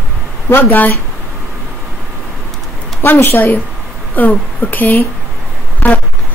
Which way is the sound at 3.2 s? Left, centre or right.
Left.